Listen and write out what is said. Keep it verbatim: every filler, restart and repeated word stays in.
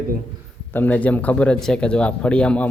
તમને જેમ ખબર જ છે કે જો આ ફળિયામાં.